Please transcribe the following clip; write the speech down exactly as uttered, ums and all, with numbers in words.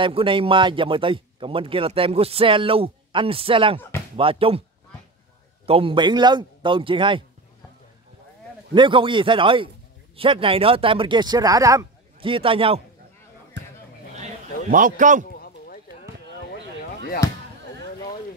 Tem của Neymar và mười Ti, còn bên kia là tem của Xe Lưu, anh Xe Lăng và Trung cùng biển lớn Tường Chuyện Hai. Nếu không có gì thay đổi, set này nữa tem bên kia sẽ rã đám, chia tay nhau. Một không.